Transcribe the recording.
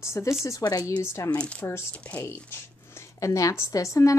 So this is what I used on my first page, and that's this. And then